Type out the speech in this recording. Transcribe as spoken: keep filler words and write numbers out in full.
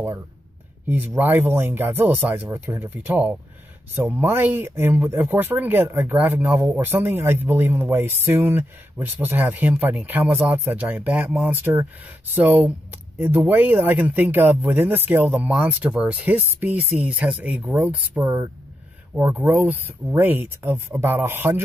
He's rivaling Godzilla size over three hundred feet tall. So my, and of course we're going to get a graphic novel or something I believe in the way soon, which is supposed to have him fighting Camazotz, that giant bat monster. So the way that I can think of within the scale of the MonsterVerse, his species has a growth spurt or growth rate of about a hundred.